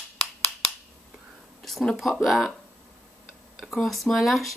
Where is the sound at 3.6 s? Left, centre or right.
Centre.